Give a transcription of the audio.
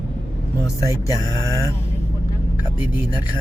มอไซค์จ๋า ขับดีๆนะคะ